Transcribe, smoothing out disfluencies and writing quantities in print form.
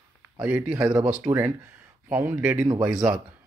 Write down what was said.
IIT Hyderabad student found dead in Vizag.